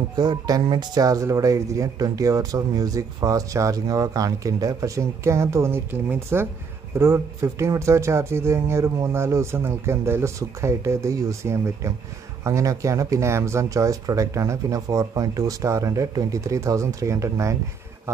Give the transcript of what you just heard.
നമുക്ക് 10 മിനിറ്റ്സ് ചാർജിൽ ഇവിടെ എഴുതിയിരിക്കാൻ 20 hours of music fast charging ഒക്കെ കാണിക്കുന്നുണ്ട്. പക്ഷേ എനിക്ക് അങ്ങനെ തോന്നിയിട്ടില്ല. മീൻസ് ഒരു 15 മിനിറ്റ്സ് ചാർജ് ചെയ്ത് കഴിഞ്ഞാൽ ഒരു 3-4 ദിവസം നിങ്ങൾക്ക് എന്തായാലും സുഖമായിട്ട് ഇത് യൂസ് ചെയ്യാൻ പറ്റും. അങ്ങനെയൊക്കെയാണ്. പിന്നെ ആമസോൺ ചോയ്സ് പ്രൊഡക്റ്റാണ്. പിന്നെ 4.2 സ്റ്റാർ ഉണ്ട്, 23,309.